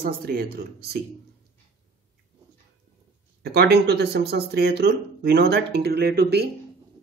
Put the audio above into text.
Simpson's 3/8 rule. See, according to the Simpson's 3/8 rule, we know that integral a to b.